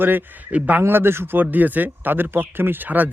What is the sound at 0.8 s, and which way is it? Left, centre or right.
Speech, right.